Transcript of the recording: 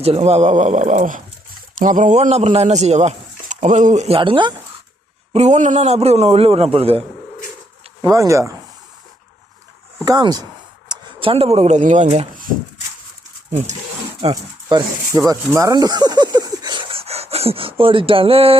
சரி, வா வா வா வா வா வா. அப்புறம் ஓடனா அப்புறம் நான் என்ன செய்ய? வா. அப்புறம் அடுங்க, இப்படி ஓடணுன்னா நான் எப்படி ஒன்று வெளில விடணும் போடுது? வாங்க காம்ஸ், சண்டை போடக்கூடாது, இங்கே வாங்க. ம் ஆ பாரு, இங்கே பாரு, மிரண்டு ஓடிட்டானே.